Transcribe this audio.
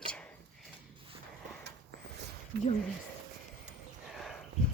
Gdzie on jest?